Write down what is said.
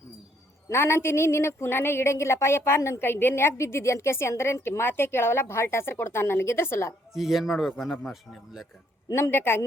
ನಾನಂತೀನಿ, ನಿನಗೆ ಪುನಾನೇ ಇಡಂಗಿಲ್ಲಪ್ಪ ಯಪ್ಪ, ನನ್ನ ಕೈ ಬೆನ್ನು ಯಾಕೆ ಬಿದ್ದಿದ್ದಿ ಅಂತ ಕೇಸಿ ಅಂದ್ರೆ ಮಾತೇ ಕೇಳವಲ್ಲ. ಭಾಳ ಟಾಸರ್ ಕೊಡ್ತಾನೆ ನನಗೆ ಇದ್ರ ಸಲ. ಈಗ ಏನು ಮಾಡ್ಬೇಕು ಮನ್ನಪ್ಪ ಮಾಸ್ಟರ್ ನಿಮ್ಮ ಲೆಕ್ಕ? ನಮ್ ಲೆಕ್ಕ.